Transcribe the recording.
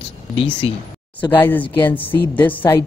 DC. So guys, as you can see, this site